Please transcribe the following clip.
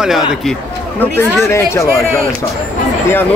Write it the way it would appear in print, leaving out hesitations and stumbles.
Olhada aqui. Não tem gerente a loja, olha só. Tem a